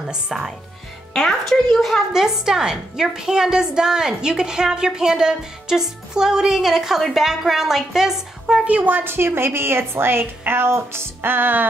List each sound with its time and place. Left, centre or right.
0.0 s a woman's voice: centre
1.1 s a woman's voice: centre
8.6 s a woman's voice: right
8.9 s a woman's voice: right